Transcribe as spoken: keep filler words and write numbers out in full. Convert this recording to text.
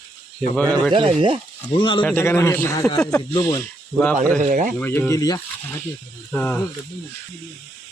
हे बघा, भेटले. बुडून आलो. या ठिकाणी भिजलो पण. बापरे. काय? एक गेली या. हा.